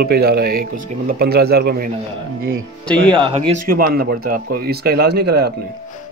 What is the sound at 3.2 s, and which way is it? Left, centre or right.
Speech, right.